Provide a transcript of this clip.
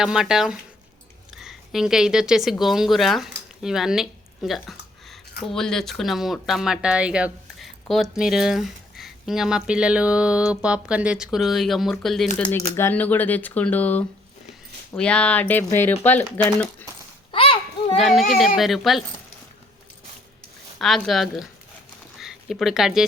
టమాటా, ఇంకా ఇది వచ్చేసి గోంగూర. ఇవన్నీ ఇంకా పువ్వులు తెచ్చుకున్నాము, టమాటా, ఇక కొత్తిమీర. ఇంకా మా పిల్లలు పాప్కార్న్ తెచ్చుకురు. ఇక మురుకులు తింటుంది. ఇక గన్ను కూడా తెచ్చుకుండు. యా 70 రూపాయలు గన్ను, గన్నుకి 70 రూపాయలు. ఆగు ఆగు, ఇప్పుడు కట్ చేసి.